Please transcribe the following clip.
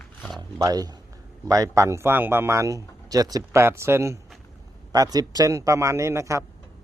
ใบปั่นฟางประมาณ 78 เซน 80 เซนประมาณนี้นะครับ